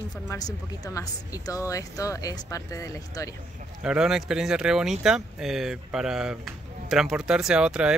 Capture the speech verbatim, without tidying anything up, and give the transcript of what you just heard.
Informarse un poquito más, y todo esto es parte de la historia. La verdad, una experiencia re bonita eh, para transportarse a otra época.